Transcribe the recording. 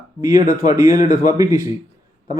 B Ed અથવા DElEd અથવા PTC. તમે.